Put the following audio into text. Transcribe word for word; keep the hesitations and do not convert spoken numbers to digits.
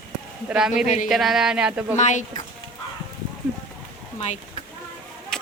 तर आम्ही रिटर्न आला आणि आता बघू. Mic, mic.